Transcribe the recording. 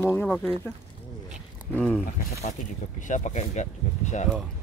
Ngomongnya pakai itu. Pakai sepatu juga bisa, pakai enggak juga bisa. Oh.